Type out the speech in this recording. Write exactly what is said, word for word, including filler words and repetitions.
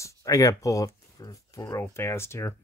I gotta pull it for, for real fast here.